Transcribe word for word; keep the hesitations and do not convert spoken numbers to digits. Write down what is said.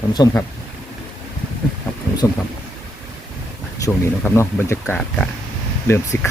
ท่านผู้ชมครับ ครับท่านผู้ชมครับ ช่วงนี้เนาะครับเนาะบรรยากาศกะเริ่มสิ